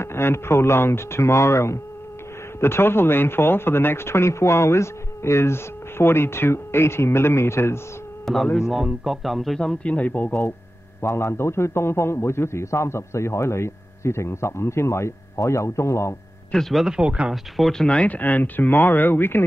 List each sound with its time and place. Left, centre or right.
0.0 s speech: left
2.6 s speech: left
8.5 s speech: centre
9.6 s speech: centre
9.9 s speech: left
11.0 s speech: left
16.7 s speech: centre
17.3 s speech: centre
17.8 s speech: left